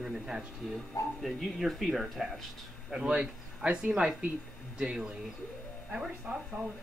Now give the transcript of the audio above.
Even attached to you. Yeah, your feet are attached. I mean, Like, I see my feet daily. I wear socks all the